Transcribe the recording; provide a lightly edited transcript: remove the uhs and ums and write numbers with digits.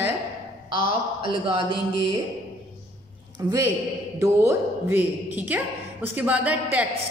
है, आप लगा देंगे वे, डोर वे, ठीक है। उसके बाद है टेक्स्ट।